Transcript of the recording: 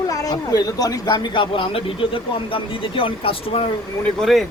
আপু, এটা তো অনেক দামি কাপড়, আমরা ভিডিওতে কম দাম দিয়ে দেখি অনেক কাস্টমার মনে করে।